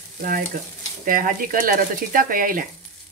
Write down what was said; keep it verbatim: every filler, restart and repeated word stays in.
लायक ते हाजी कलर आतां शिताक येयलें.